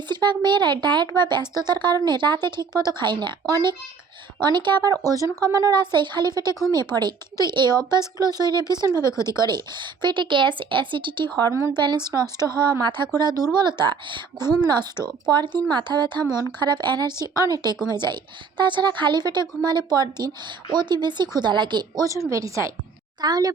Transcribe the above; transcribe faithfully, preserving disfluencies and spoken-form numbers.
বেশিরভাগ মেয়েরাই ডায়েট বা ব্যস্ততার কারণে রাতে ঠিকমতো খায় না। অনেক অনেকে আবার ওজন কমানোর আশায় খালি পেটে ঘুমিয়ে পড়ে, কিন্তু এই অভ্যাসগুলো শরীরে ভীষণভাবে ক্ষতি করে। পেটে gas, acidity, hormone balance নষ্ট হওয়া, মাথা ঘোরা, দুর্বলতা, ঘুম নষ্ট, পরদিন মাথা ব্যথা, মন খারাপ, এনার্জি অনেকটাই কমে যায়। তাছাড়া খালি পেটে ঘুমালে পরদিন অতি বেশি ক্ষুধা লাগে, ওজন বেড়ে যায়। তাহলে।